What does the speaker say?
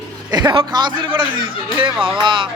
এ খাওয়া শুরু করে দিয়েছে। এ বাবা।